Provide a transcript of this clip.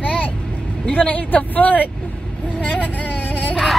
You're gonna eat the foot?